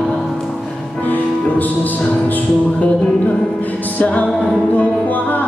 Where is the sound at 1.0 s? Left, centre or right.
Left.